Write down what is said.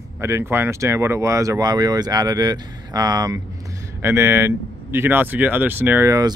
I didn't quite understand what it was or why we always added it. And then you can also get other scenarios.